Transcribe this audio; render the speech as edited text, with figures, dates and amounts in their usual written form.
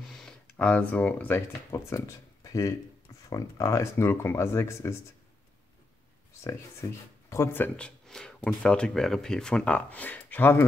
Also 60%. P von A ist 0,6 ist 60%. Und fertig wäre P von A. Schauen wir